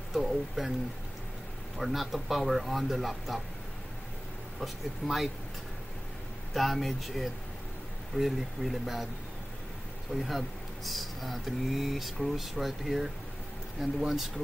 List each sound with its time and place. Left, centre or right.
0.1 s a sound: centre
1.8 s speech: centre
4.6 s speech: centre
6.5 s speech: centre
10.1 s speech: centre